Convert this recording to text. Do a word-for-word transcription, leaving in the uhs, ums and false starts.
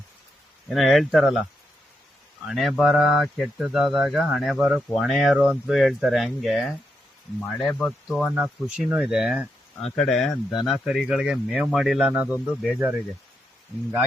ಏನೋ ಹೇಳ್ತಾರಲ್ಲ, ಹಣೆ ಬರ ಕೆಟ್ಟದಾದಾಗ ಹಣೆ ಬರಕ್ ಹೊಣೆ ಯಾರು ಅಂತಲೂ ಹೇಳ್ತಾರೆ. ಹಂಗೆ ಮಳೆ ಬತ್ತು ಅನ್ನೋ ಖುಷಿನೂ ಇದೆ, ಆ ಕಡೆ ದನ ಕರಿಗಳಿಗೆ ಮೇವು ಮಾಡಿಲ್ಲ ಅನ್ನೋದೊಂದು ಬೇಜಾರಿದೆ. ಹಿಂಗಾಗಿ.